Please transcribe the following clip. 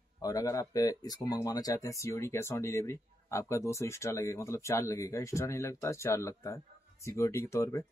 और अगर आप इसको मंगवाना चाहते हैं COD cash on delivery, आपका 200 एक्स्ट्रा लगेगा, मतलब चार्ज लगेगा, एक्स्ट्रा नहीं लगता, चार्ज लगता है सिक्योरिटी के तौर पे।